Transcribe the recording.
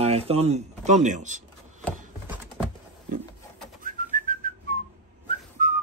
Thumbnails.